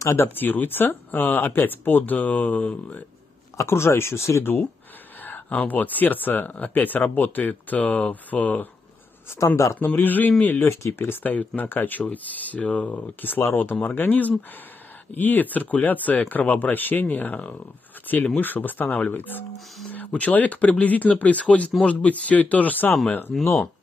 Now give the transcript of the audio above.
Адаптируется опять под окружающую среду. Вот, сердце опять работает в стандартном режиме, легкие перестают накачивать кислородом организм, и циркуляция кровообращения в теле мыши восстанавливается. У человека приблизительно происходит, может быть, все и то же самое, но